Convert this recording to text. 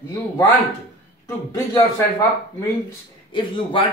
You want to big yourself up means if you want.